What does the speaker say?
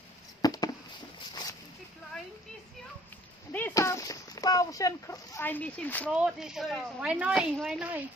Sind sie klein dieses Jahr? Dieser bisschen ein bisschen groß, why neu, why neu.